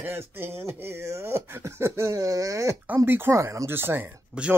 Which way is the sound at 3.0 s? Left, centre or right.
Right.